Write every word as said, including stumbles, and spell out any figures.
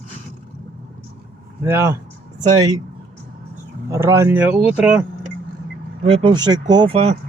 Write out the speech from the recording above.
Я в цей раннє утро, випивши кофе.